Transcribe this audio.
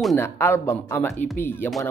Kuna album ama EP ya mwana.